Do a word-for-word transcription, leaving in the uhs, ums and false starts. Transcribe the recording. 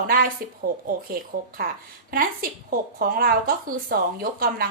ได้ สิบหก โอเคครบค่ะ เพราะฉะนั้น สิบหก ของเราก็คือ สอง ยกกำลัง